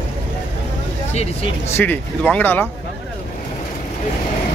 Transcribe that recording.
ಸಿಡಿ ಸಿಡಿ. ಸಿಡಿ. ಇದು ವಾಂಗಡ ಅಲ್ಲ?